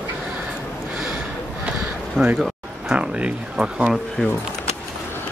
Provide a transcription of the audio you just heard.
Oh, you got. Apparently, I can't appeal.